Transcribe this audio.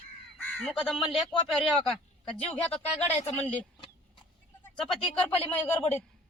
मुकदम म्हणले कोप्यावर यावं का, का जीव घेतात काय गडायचं म्हणले. चपाती करपली माझी गडबडीत.